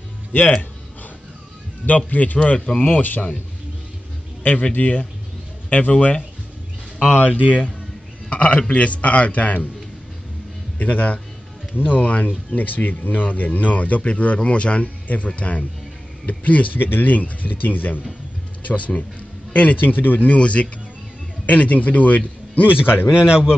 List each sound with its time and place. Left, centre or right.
0.3 s speech: left
2.0 s speech: left
2.3 s speech: left
2.8 s speech: left
4.4 s speech: left
7.2 s speech: left
10.8 s speech: left
16.7 s speech: left
18.7 s speech: left
20.3 s speech: left
23.1 s a man's voice: right